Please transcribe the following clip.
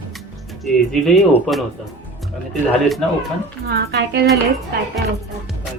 ते easily open होतं आणि ते झालेत ना ओपन. हा, काय काय झाले, काय काय होतात. काय.